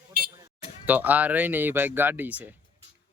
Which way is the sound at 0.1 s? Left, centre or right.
Right.